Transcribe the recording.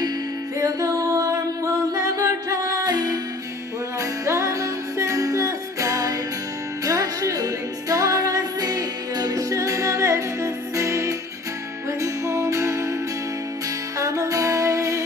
Feel the warmth, we'll never die. We're like diamonds in the sky. You're a shooting star I see, a vision of ecstasy. When you hold me, I'm alive.